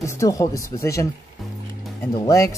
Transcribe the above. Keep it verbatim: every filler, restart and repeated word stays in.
It still holds its position. And the legs.